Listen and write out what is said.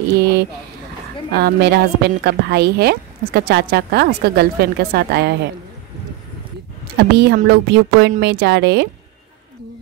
ये मेरा हस्बैंड का भाई है, उसका चाचा का, उसका गर्लफ्रेंड के साथ आया है। अभी हम लोग व्यू पॉइंट में जा रहे हैं।